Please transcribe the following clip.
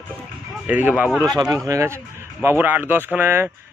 এদিকে বাবুরও শপিং হয়ে গেছে। বাবুর 8-10খানা।